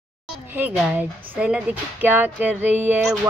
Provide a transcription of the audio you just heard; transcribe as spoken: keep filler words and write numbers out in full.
Hey guys, सैना देखिए क्या कर रही है।